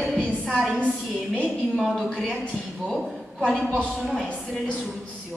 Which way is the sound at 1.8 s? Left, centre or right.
Centre.